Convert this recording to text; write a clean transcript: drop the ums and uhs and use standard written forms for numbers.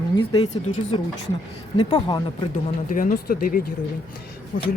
Мені здається, дуже зручно. Непогано придумано, 99 гривень. Боже,